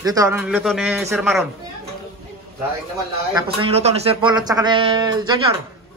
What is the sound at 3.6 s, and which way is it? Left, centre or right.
Speech, right.